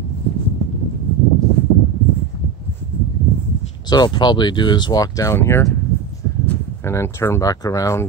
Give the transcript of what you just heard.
So what I'll probably do is walk down here and then turn back around